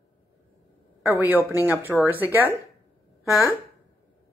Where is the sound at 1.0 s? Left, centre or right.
Centre.